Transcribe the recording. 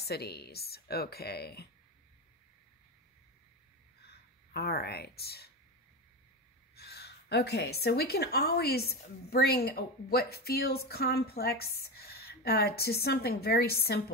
Okay. All right. Okay, so we can always bring what feels complex to something very simple.